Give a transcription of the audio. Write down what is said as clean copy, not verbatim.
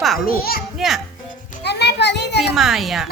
ปล่าลูก เนี่ย แล้วแม่พอลลี่จะ ปีใหม่อ่ะ